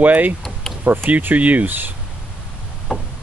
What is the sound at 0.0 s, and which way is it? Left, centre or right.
Speech, right.